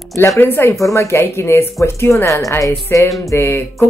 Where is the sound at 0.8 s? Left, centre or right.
Left.